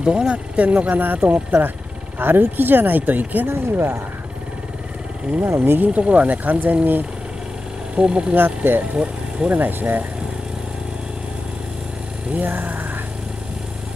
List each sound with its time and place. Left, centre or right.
0.0 s speech: right
0.6 s speech: right
3.4 s speech: right
5.4 s speech: right
5.9 s speech: right
8.0 s speech: right
8.4 s speech: right
8.9 s speech: right
9.6 s speech: right
12.4 s speech: right